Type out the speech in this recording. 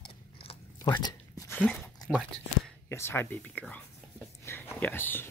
What? What? Yes, hi, baby girl. Yes.